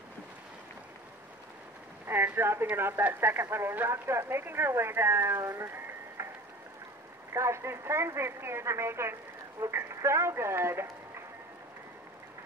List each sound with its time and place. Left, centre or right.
2.0 s speech: right
7.3 s a man's voice: right